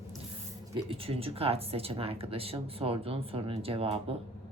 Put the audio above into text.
Ve üçüncü kartı seçen arkadaşım, sorduğun sorunun cevabı.